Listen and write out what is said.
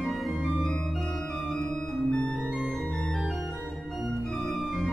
(no speech)